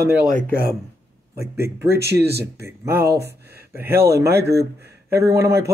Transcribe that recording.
There like Big Britches and Big Mouth. But hell, in my group, every one of my